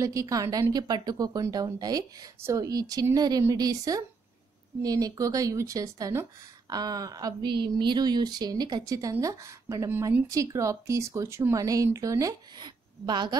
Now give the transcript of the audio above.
కాండానికి పట్టుకోకుండా ఉంటాయి. సో ఈ చిన్న రెమెడీస్ నేను ఎక్కువగా యూజ్ చేస్తాను, అవి మీరు యూజ్ చేయండి. ఖచ్చితంగా మనం మంచి క్రాప్ తీసుకోవచ్చు మన ఇంట్లోనే బాగా.